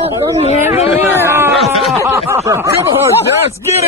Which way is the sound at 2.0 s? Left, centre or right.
Centre.